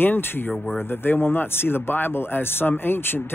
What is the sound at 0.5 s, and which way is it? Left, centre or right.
Speech, centre.